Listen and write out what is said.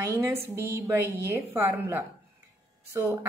Minus b by a formula. So